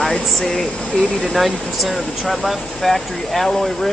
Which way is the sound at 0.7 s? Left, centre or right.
Left.